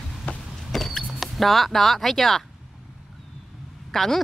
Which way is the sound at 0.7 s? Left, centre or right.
Centre.